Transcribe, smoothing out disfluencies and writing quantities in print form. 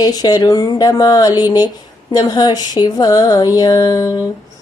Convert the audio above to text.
ಶರುಂಡಮಾಲಿನೆ ನಮಃ ಶಿವಾಯ.